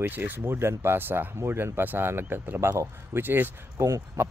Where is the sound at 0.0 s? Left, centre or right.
Right.